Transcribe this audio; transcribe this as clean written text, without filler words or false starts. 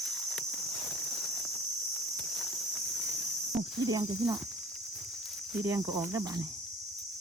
สีแดงจ้ะพี่น้อง สีแดงก็ออกได้บาดนี้